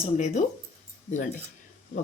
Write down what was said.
లేదు. ఇదిగోండి.